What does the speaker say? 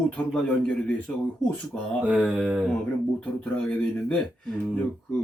모터로 다 연결이 돼 있어. 거기 호수가. 네. 그럼 모터로 들어가게 돼 있는데 이제 그.